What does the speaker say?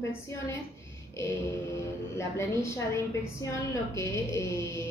Inspecciones, la planilla de inspección lo que